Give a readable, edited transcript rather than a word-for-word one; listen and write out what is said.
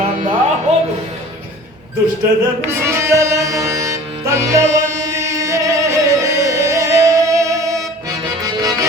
ಹೋಗು. ದುಷ್ಟರನು ಶಿಷ್ಟರನು ತಂದವನು ನೀನೇ.